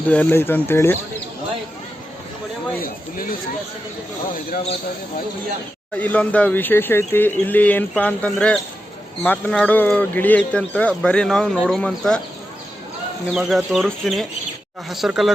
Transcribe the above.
ಇದು ಎಲ್ಲೈತೆ ಅಂತೇಳಿ. ಇಲ್ಲೊಂದು ವಿಶೇಷ ಐತಿ. ಇಲ್ಲಿ ಏನಪ್ಪಾ ಅಂತಂದ್ರೆ ಮಾತನಾಡೋ ಗಿಳಿ ಐತೆ ಅಂತ. ಬರೀ ನಾವು ನೋಡುಮಂತ ನಿಮಗೆ ತೋರಿಸ್ತೀನಿ. ಹಸಿರು ಕಲರ್.